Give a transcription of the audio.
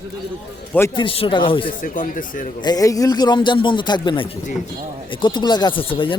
3500 টাকা হয়েছে। কমতেছে এরকম। এইগুলো কি রমজান বন্ধ থাকবে নাকি? কতগুলা গাছ আছে ভাইজান?